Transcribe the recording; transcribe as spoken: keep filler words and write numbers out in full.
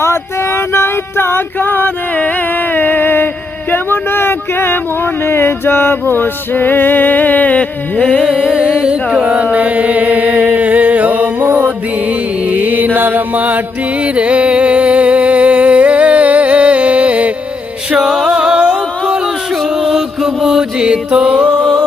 সাথে নাই টাকা রে, কেমনে কেমনে যাব সে এখানে? ও মদিনার মাটি রে, সকল সুখ বুঝি তো।